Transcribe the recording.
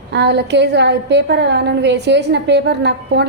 వాళ్ళ కేసు ఆ పేపర్ నన్ను చేసిన పేపర్ నాకు ఫోన్.